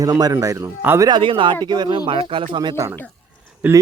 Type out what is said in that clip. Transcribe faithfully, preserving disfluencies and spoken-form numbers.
സ്നേഹിതന്മാരുണ്ടായിരുന്നു. അവരധികം നാട്ടിലേക്ക് വരുന്നത് മഴക്കാല സമയത്താണ്.